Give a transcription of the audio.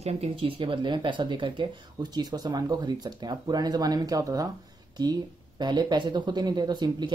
कि हम किसी चीज़ के बदले में पैसा दे करके उस चीज़ को, सामान को खरीद सकते हैं। अब पुराने ज़माने में क्या होता था कि पहले पैसे तो होते नहीं थे, तो सिंपली।